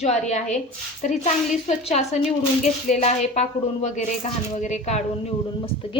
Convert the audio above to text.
ज्वारी आहे. तर ही चांगली स्वच्छ असं निवडून घेतलेलं आहे, पाकडून वगैरे घाण वगैरे काढून निवडून मस्त.